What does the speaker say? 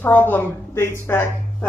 Problem dates back.